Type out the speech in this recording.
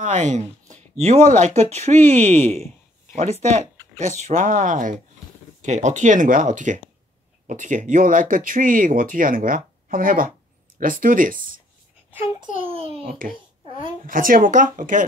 You are like a tree. What is that? That's right. 오케이. 어떻게 하는 거야? 어떻게? 어떻게? You are like a tree. 그럼 어떻게 하는 거야? 한번 해봐. Let's do this. 선생님. 오케이. 같이 해볼까? 오케이.